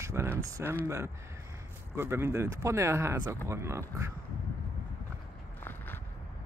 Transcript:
Velem szemben. Körben mindenütt panelházak vannak.